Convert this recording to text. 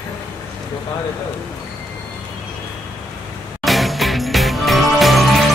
कहाँ रहता है?